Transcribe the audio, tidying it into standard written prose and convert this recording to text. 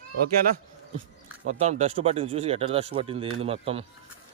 ఓకేనా? మొత్తం డస్ట్ పట్టింది చూసి, ఎట్ట డస్ట్ పట్టింది ఏంది మొత్తం.